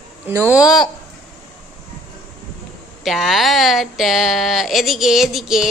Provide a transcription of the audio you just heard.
No, tata. এদিকে এদিকে।